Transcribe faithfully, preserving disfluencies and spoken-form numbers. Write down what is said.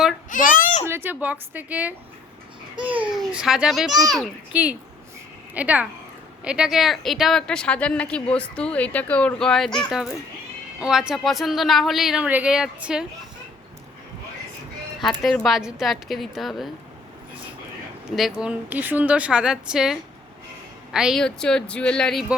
Box খুলেছে, box থেকে সাজাবে পুতুল। কি এটা? এটাকে, এটাও একটা সাজার নাকি বস্তু, এটাকে ওর গায়ে দিতে হবে। ও আচ্ছা, পছন্দ না হলে এরম রেগে যাচ্ছে। হাতের বাজুতে আটকে দিতে হবে। দেখুন কি সুন্দর সাজাচ্ছে। আর এই হচ্ছে ওর জুয়েলারি।